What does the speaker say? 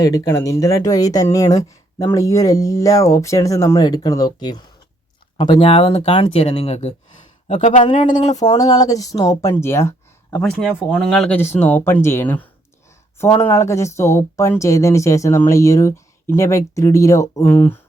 എടുക്കണം. ഇന്റർനെറ്റ് വഴി തന്നെയാണ് നമ്മൾ ഈ ഒരു എല്ലാ ഓപ്ഷൻസും നമ്മൾ എടുക്കണത്. ഓക്കെ, അപ്പോൾ ഞാൻ അതൊന്ന് കാണിച്ചു തരാം നിങ്ങൾക്ക്. ഓക്കെ, അപ്പോൾ അതിനുവേണ്ടി നിങ്ങൾ ഫോണുകളൊക്കെ ജസ്റ്റ് ഒന്ന് ഓപ്പൺ ചെയ്യുക. അപ്പോൾ ഞാൻ ഫോണുകളൊക്കെ ജസ്റ്റ് ഒന്ന് ഓപ്പൺ ചെയ്യണം. ഫോണുകളൊക്കെ ജസ്റ്റ് ഓപ്പൺ ചെയ്തതിന് ശേഷം നമ്മൾ ഈ ഒരു India bike 3Dയുടെ.